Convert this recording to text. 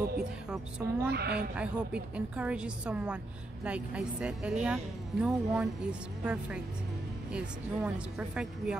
Hope it helps someone and I hope it encourages someone. Like I said earlier, no one is perfect. Yes, no one is perfect. We are